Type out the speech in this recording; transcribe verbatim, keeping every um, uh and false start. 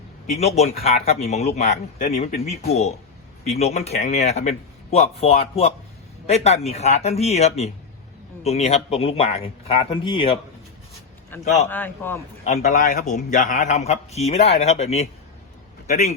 ปีกนกบนขาดครับนี่มองลูกหมากนี่แต่นี่มันเป็นวีโก้ปีกนกมันแข็งเนี่ยครับเป็นพวกฟอร์ดพวกไต้ตันนี่ขาดทันทีครับนี่ ตรงนี้ครับตรงลูกหมากนี่ขาดทันทีครับ อันตรายพร้อม อันตรายครับผมอย่าหาทำครับ ขี่ไม่ได้นะครับ แบบนี้ กระเด้ง